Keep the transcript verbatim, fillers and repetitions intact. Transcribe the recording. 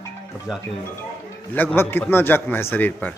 तब जाके। लगभग कितना जख्म है शरीर पर?